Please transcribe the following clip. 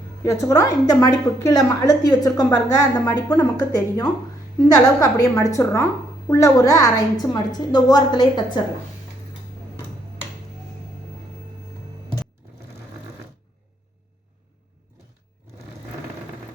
வச்சுக்கிறோம். இந்த மடிப்பு கீழே அழுத்தி வச்சுருக்கோம் பாருங்கள், அந்த மடிப்பு நமக்கு தெரியும். இந்த அளவுக்கு அப்படியே மடிச்சிடுறோம். உள்ளே ஒரு அரை இன்ச்சு மடித்து இந்த ஓரத்துலேயே தச்சிடலாம்.